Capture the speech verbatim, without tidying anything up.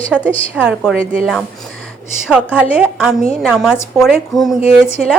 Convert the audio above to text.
সাথে শেয়ার করে দিলাম। সকালে আমি নামাজ পড়ে ঘুম গিয়েছিলাম।